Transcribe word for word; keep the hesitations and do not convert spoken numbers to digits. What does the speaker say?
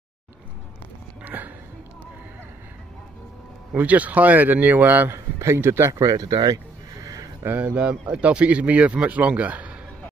We've just hired a new uh, painter decorator today, and um, I don't think he's gonna be here for much longer.